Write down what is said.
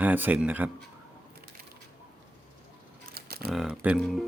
5 เซนนะครับ เป็น